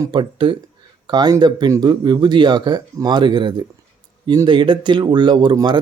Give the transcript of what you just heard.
பட்டு காய்ந்த பின்பு விபூதியாக மாறுகிறது. இந்த இடத்தில் உள்ள ஒரு மர.